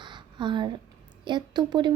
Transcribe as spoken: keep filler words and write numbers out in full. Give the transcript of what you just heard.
আর এত পরিমাণ।